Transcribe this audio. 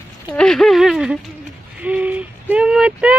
Namata.